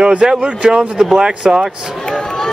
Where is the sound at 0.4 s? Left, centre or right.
Right.